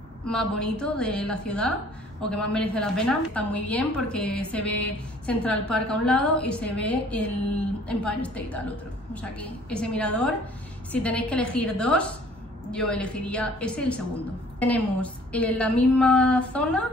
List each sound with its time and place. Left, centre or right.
0.3 s a woman's voice: centre